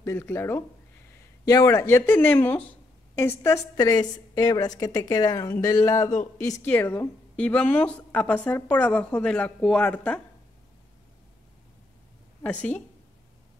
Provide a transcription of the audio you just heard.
Del claro. Y ahora ya tenemos estas tres hebras que te quedaron del lado izquierdo y vamos a pasar por abajo de la cuarta, así.